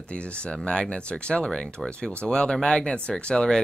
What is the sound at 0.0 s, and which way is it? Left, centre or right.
Speech, left.